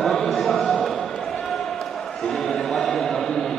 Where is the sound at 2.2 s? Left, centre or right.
Centre.